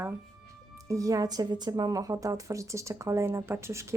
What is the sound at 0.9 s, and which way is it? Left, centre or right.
A woman's voice, right.